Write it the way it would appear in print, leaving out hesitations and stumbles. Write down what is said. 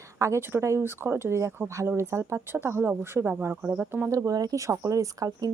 আগে ছোটোটা ইউজ করো, যদি দেখো ভালো রেজাল্ট পাচ্ছ তাহলে অবশ্যই ব্যবহার করো। এবার তোমাদের বলে রাখি, সকলের স্কাল্প কিন্তু